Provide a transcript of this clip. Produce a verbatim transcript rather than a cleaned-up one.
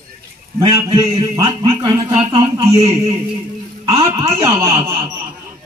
मैं आपसे एक बात भी कहना चाहता हूं कि ये आपकी आवाज।